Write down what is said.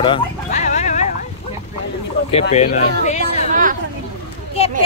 Qué pena. Qué pena.